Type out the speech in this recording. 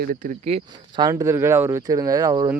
இடத்திற்கு சான்றிதழ்களை அவர் வச்சுருந்தார். அவர் வந்து.